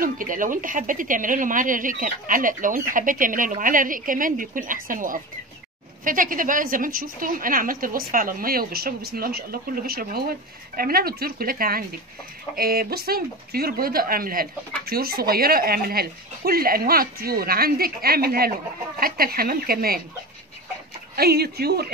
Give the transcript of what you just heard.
لهم كده. لو انت حبيتي تعملي لهم على الريق لو انت حبيتي تعملي لهم على الريق كمان بيكون أحسن وأفضل. فده كده بقى زي ما أنتم شفتم أنا عملت الوصفة على المية وبيشربوا بسم الله ما شاء الله، كله بيشرب اهوت. اعملها له الطيور كلها عندك. بصوا طيور بيضاء اعملها لها، طيور صغيرة اعملها لها، كل أنواع الطيور عندك اعملها لهم، حتى الحمام كمان، اي طيور.